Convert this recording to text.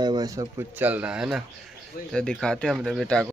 सब कुछ चल रहा है ना। तो दिखाते हैं अपने बेटा को।